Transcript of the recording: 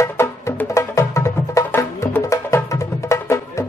(no speech)